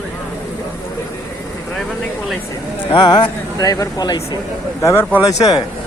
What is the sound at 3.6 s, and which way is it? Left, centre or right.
Speech, left.